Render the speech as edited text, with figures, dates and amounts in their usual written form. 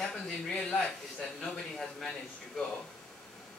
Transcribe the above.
Happens in real life is that nobody has managed to go.